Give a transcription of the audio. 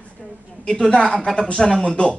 Ito na ang katapusan ng mundo.